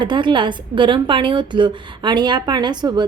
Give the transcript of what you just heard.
अर्धा ग्लास गरम पाणी ओतलं आणि या पाण्यासोबत.